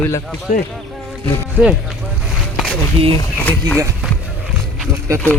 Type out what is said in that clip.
লাগতেছে দেখতে। দেখি দেখি গা, লোকটা তো।